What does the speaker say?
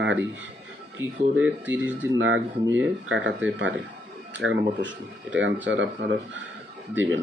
নারী কি করে 30 দিন না ঘুমিয়ে কাটাতে পারে? 1 নম্বর প্রশ্ন, এটা অ্যান্সার আপনারা দিবেন।